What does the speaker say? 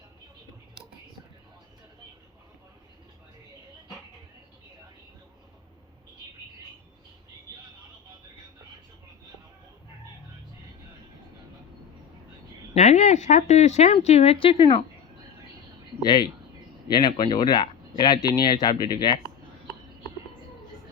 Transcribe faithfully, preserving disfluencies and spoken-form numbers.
நிறைய சாப்பிட்டு சேமிச்சு வச்சுக்கணும். ஏய், எனக்கு கொஞ்சம் விட்றா, எல்லாத்தையும் நீயே சாப்பிட்டுட்டு இருக்க.